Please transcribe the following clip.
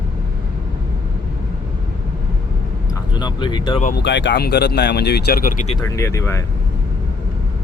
अजून आपलं हीटर बाबू काय काम करत नाही, म्हणजे विचार कर किती थंडी आहे ती बाहेर.